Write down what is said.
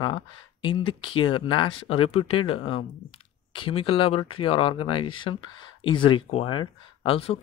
In the reputed chemical laboratory or organization is required. Also,